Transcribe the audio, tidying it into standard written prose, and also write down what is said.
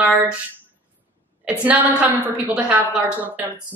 Large. It's not uncommon for people to have large lymph nodes.